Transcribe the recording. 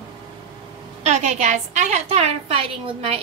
Okay guys, I got tired of fighting with my